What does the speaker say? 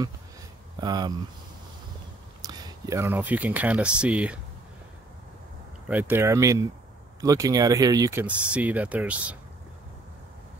I don't know if you can kind of see right there. I mean, looking at it here, you can see that there's